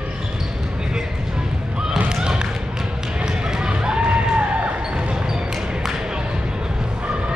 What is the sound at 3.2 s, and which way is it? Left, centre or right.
Run, right.